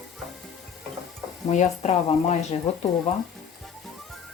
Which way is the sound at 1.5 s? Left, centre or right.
Left.